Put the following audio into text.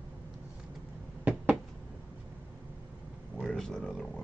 Where's that other one?